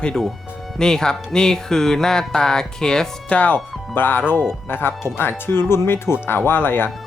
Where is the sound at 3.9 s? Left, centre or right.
Left.